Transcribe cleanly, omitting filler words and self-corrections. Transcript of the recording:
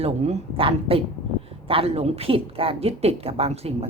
หลงการติด การหลงผิดการยึดติดกับบางสิ่งบาง